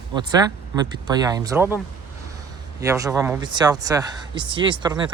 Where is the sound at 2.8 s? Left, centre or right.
Centre.